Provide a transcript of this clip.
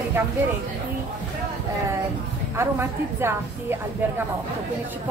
I gamberetti aromatizzati al bergamotto, quindi ci